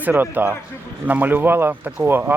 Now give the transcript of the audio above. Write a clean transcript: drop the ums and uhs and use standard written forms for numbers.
Сирота намалювала такого.